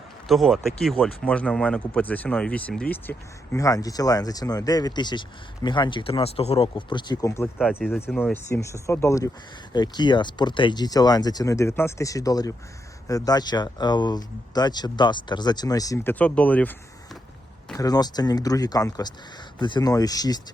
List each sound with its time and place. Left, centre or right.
0.3 s speech: centre
7.6 s speech: centre
7.9 s speech: centre
17.7 s speech: centre